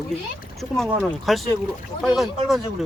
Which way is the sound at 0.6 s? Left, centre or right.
Centre.